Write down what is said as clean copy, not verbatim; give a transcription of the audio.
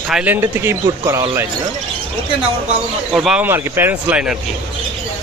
থাইল্যান্ডের থেকে ইম্পোর্ট করা অনলাইন না? ওকে না, ওর বাবা মা। ওর বাবা মা আর কি, প্যারেন্টস লাইন আর কি।